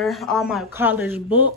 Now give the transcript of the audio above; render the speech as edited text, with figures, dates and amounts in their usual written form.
All my college books.